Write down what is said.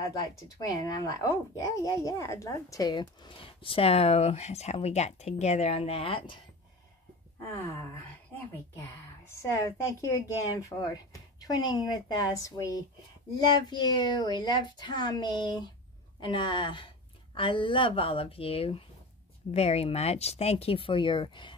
I'd like to twin. And I'm like, oh, yeah, I'd love to. So that's how we got together on that. Ah, there we go. So thank you again for twinning with us. We love you. We love Tommy. And I love all of you very much. Thank you for your